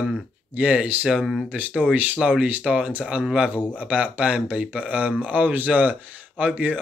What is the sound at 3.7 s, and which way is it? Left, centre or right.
Speech, right.